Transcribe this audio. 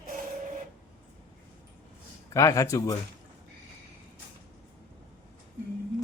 કા સાચું બોલ.